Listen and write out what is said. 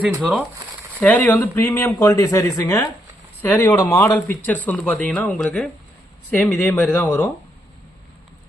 Designs வரும். சேரீ வந்து premium quality சாரீஸுங்க. சேரீயோட model pictures வந்து பார்த்தீங்கன்னா உங்களுக்கு சேம் இதே மாதிரி தான் வரும்.